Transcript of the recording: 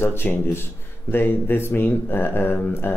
Changes. This mean.